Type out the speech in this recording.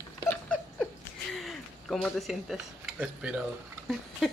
¿Cómo te sientes? Expirado.